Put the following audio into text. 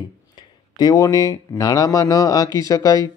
તેઓને નાણાંમાં ન આંકી શકાય.